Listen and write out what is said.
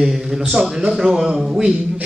Del otro wing.